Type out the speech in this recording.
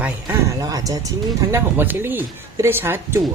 เราอาจจะทิ้งทางด้านของวาคิลี่เพื่อได้ชาร์จจั่ว